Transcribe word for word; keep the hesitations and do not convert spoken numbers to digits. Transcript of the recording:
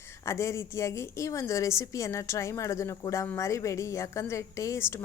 ಅದೇ ರೀತಿಯಾಗಿ ಈ ಒಂದು ರೆಸಿಪಿಯನ್ನು ಟ್ರೈ ಮಾಡೋದನ್ನು ಕೂಡ ಮರಿಬೇಡಿ, ಯಾಕಂದರೆ ಟೇಸ್ಟ್.